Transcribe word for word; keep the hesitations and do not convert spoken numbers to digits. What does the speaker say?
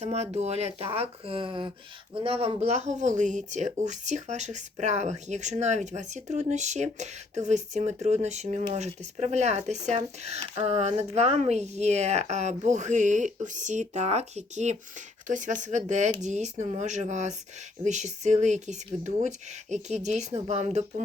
Сама доля, так, е, вона вам благоволить у всіх ваших справах. Якщо навіть у вас є труднощі, то ви з цими труднощами можете справлятися. Над вами є боги всі, так, які хтось вас веде, дійсно, може вас вищі сили якісь ведуть, які дійсно вам допоможуть.